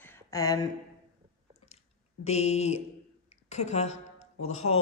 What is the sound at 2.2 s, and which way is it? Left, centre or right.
A man's voice, centre.